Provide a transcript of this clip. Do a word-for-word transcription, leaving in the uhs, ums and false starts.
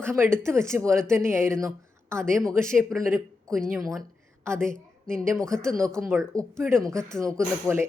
മുഖം എടുത്തു വെച്ച പോലെ തന്നെയായിരുന്നു. അതേ മുഖഷേപ്പിലുള്ളൊരു കുഞ്ഞുമോൻ. അതെ, നിന്റെ മുഖത്ത് നോക്കുമ്പോൾ ഉപ്പയുടെ മുഖത്ത് നോക്കുന്ന പോലെ.